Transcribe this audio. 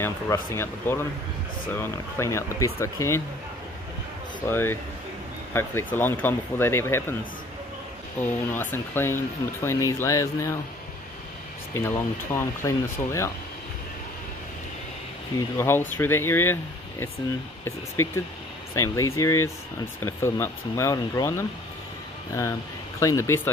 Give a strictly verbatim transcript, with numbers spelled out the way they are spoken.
Down for rusting out the bottom, so I'm going to clean out the best I can. So hopefully it's a long time before that ever happens. All nice and clean in between these layers now. It's been a long time cleaning this all out. A few little holes through that area as, in, as expected. Same with these areas. I'm just going to fill them up some weld and grind them. Um, clean the best I